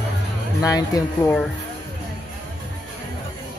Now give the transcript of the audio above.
19th floor.